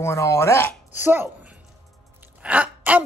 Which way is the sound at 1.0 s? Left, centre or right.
Centre.